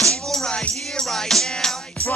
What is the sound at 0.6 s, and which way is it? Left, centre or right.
Music, left.